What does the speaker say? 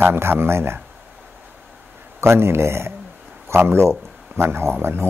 ตามธรรมไหมล่ะ ก็นี่แหละ ความโลภมันห่อมันหุ้